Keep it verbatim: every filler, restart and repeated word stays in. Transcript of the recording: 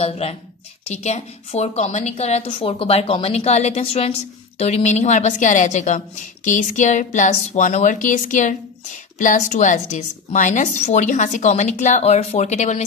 रहा है ठीक है फोर कॉमन निकल रहा है तो फोर को बाहर कॉमन निकाल लेते हैं स्टूडेंट्स तो रिमेनिंग हमारे पास क्या रह जाएगा k square plus one over k square plus two as it is minus four यहाँ से कॉमन निकला और फोर के टेबल में।